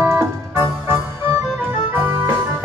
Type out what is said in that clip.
(no speech)